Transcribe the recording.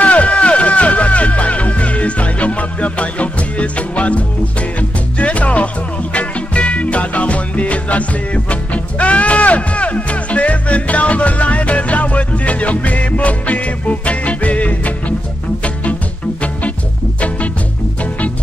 With your ratchet by your waist and your mafia by your face, you are two-faced. You know, 'cause I'm on days a slave. Slaving down the line as I would tell you people, people, baby.